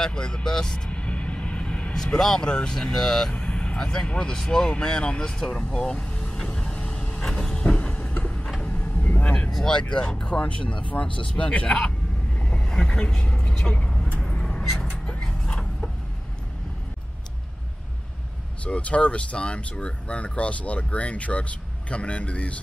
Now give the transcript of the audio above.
Exactly the best speedometers, and I think we're the slow man on this totem pole. I don't like that crunch in the front suspension. Yeah. Crunch, chunk. So it's harvest time, so we're running across a lot of grain trucks coming into these.